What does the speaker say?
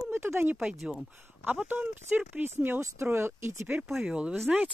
Мы туда не пойдем. А потом сюрприз мне устроил и теперь повел. И вы знаете,